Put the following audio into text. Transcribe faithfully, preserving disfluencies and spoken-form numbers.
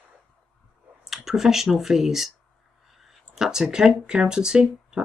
Professional fees. That's okay, accountancy.